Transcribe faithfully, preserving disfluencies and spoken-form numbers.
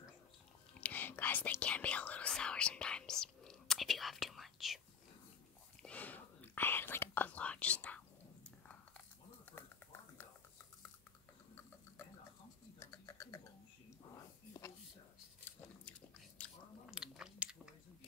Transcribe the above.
Guys, they can be a little sour sometimes if you have too much. I had like a lot just now.